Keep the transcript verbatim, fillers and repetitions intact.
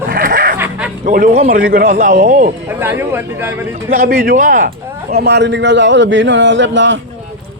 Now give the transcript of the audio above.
Loko ka, marinig ko ng asawa ko. Ang layo, hindi tayo malinig. Naka-video ka. Baka marinig na asawa ko, sabihin na, Sep na.